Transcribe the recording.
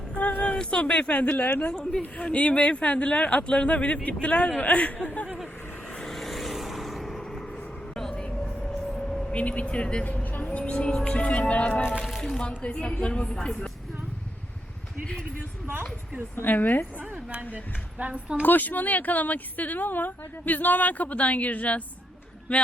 Aa, son beyefendilerden. İyi beyefendiler atlarına binip gittiler mi? Beni bitirdi. Hiçbir şey, hiçbir şey. Beraber bütün banka hesaplarımı bitirdi. Nereye gidiyorsun? Dağa mı çıkıyorsun? Evet. Ha, ben de. Ben ıslamak Koşmanı yakalamak istedim ama biz normal kapıdan gireceğiz. Ve